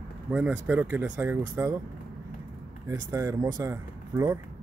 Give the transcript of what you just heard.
Bueno, espero que les haya gustado esta hermosa flor.